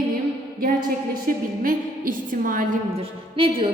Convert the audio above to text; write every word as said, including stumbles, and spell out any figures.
Benim gerçekleşebilme ihtimalimdir. Ne diyor?